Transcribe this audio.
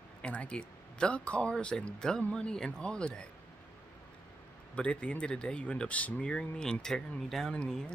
And I get the cars and the money and all of that. But at the end of the day, you end up smearing me and tearing me down in the end.